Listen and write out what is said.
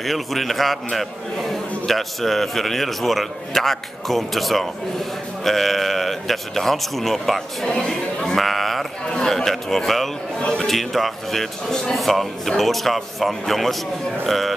Heel goed in de gaten heb dat ze voor een hele zware taak komt te staan. Dat ze de handschoen oppakt. Maar dat er wel meteen achter zit van de boodschap van jongens.